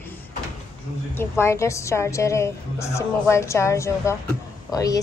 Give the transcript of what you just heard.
ये wireless charger है, इससे मोबाइल चार्ज होगा। और ये।